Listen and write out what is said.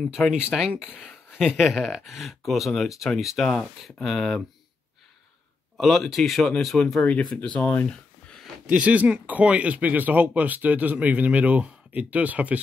Tony Stank. Yeah, of course I know it's Tony Stark. I like the t-shirt on this one, very different design. This isn't quite as big as the Hulkbuster, it doesn't move in the middle. It does have this